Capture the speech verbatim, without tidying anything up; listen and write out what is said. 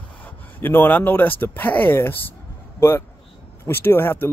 You know, and I know that's the past, but we still have to.